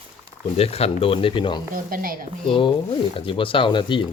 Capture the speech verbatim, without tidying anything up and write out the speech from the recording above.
คุณได้ขันโดนได้พี่น้อง โดนปันไหนล่ะพี่ โอ้ยกันสิบ่เศร้านาที